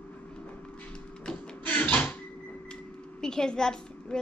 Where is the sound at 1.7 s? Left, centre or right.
Centre.